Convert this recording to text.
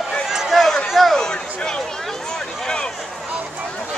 Let's go, let's go.